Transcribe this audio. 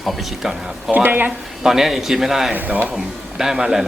ขอไปคิดก่อนนะครับ เพราะว่า คิดได้ยัง ตอนนี้ยังคิดไม่ได้ แต่ว่าผมได้มาหลาย